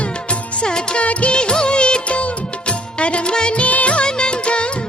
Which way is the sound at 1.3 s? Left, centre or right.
Left.